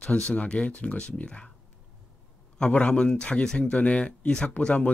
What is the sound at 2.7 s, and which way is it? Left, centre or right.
Speech, left.